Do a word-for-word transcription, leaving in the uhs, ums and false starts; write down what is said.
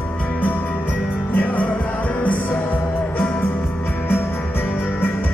You're out of sight.